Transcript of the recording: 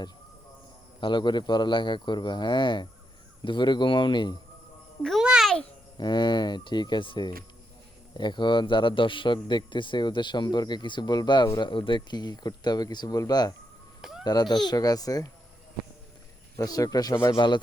ভালো করে পড়ালেখা করবা। হ্যাঁ, দুপুরে ঘুমাওনি? ঘুমাই। হ্যাঁ, ঠিক আছে। এখন যারা দর্শক দেখতেছে ওদের সম্পর্কে কিছু বলবা? ওদের কি কি করতে হবে কিছু বলবা? যারা দর্শক আছে, দর্শকরা সবাই ভালো।